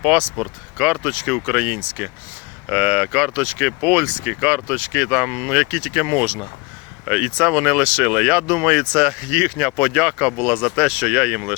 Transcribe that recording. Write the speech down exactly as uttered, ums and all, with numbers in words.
Паспорт, карточки українські, е, карточки польські, карточки там, ну, які тільки можна. Е, І це вони лишили. Я думаю, це їхня подяка була за те, що я їм лишив.